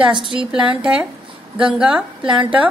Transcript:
राष्ट्रीय प्लांट है, गंगा प्लांट।